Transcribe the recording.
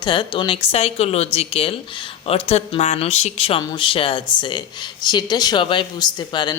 অর্থাৎ অনেক সাইকোলজিক্যাল অর্থাৎ মানসিক সমস্যা আছে, সেটা সবাই বুঝতে পারে।